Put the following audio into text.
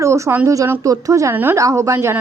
ও সন্দেহজনক তথ্য জানানোর আহ্বান জানানো।